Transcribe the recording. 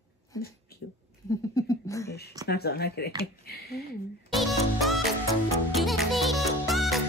Cute. Ish. I'm not kidding.